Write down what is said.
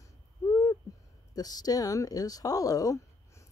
Whoop, the stem is hollow.